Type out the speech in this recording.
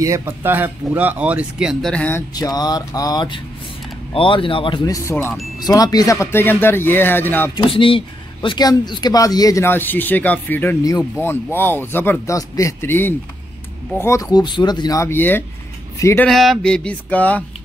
ये पत्ता है पूरा और इसके अंदर हैं 4, 8 और जनाब 8 दूनी 16, 16 पीस है पत्ते के अंदर। ये है जनाब चूसनी। उसके बाद ये जनाब शीशे का feeder new born, वाह ज़बरदस्त बेहतरीन बहुत खूबसूरत जनाब ये फीडर है बेबीज़ का।